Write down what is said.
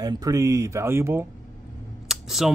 And pretty valuable. So